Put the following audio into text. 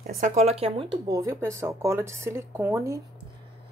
Essa cola aqui é muito boa, viu, pessoal? Cola de silicone.